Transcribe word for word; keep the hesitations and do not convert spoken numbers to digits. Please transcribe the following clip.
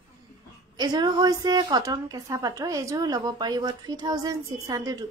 এইযোৰো হৈছে কটন কেঁচা পাটৰ। এইযোৰো ল'ব পাৰিব three thousand six hundred.